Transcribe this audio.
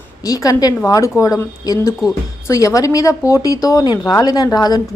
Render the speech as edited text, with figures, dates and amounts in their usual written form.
ఈ కంటెంట్ వాడుకోవడం ఎందుకు? సో ఎవరి మీద పోటీతో నేను రాలేదని రాదంటున్నాను.